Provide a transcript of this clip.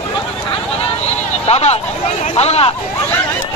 Tama. Tama nga.